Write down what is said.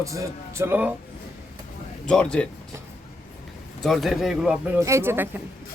হচ্ছিল georgette, georgette এগুলো আপনার হচ্ছিল। এই যে দেখেন।